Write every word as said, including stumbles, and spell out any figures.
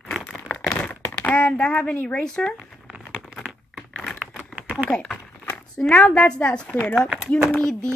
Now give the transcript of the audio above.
And I have an eraser. Okay, so now that's that's cleared up. You need these.